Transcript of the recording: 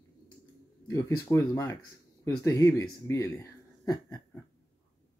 Eu fiz coisas, Max. Coisas terríveis, Billy.